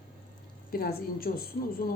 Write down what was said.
Biraz ince olsun, uzun.